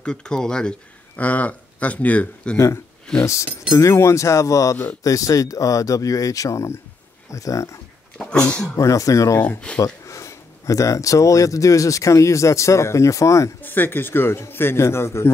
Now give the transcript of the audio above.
Good call, that is. That's new, isn't it? Yeah. Yes. The new ones have, they say WH on them, like that. Or nothing at all, but like that. So all you have to do is just kind of use that setup and you're fine. Thick is good, thin is no good.